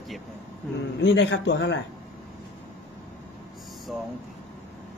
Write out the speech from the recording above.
เจ็บ นี่ได้ค่าตัวเท่าไหร่ สอง